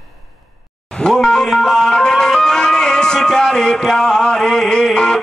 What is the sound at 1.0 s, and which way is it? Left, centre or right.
Music, centre.